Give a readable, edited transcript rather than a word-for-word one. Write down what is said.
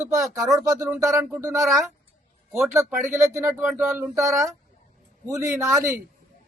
కరోడ్పతులు ఉంటారనుకుంటున్నారా? కోట్లకు పడిగలెత్తినటువంటి వాళ్ళు ఉంటారా? కూలీ నాలి.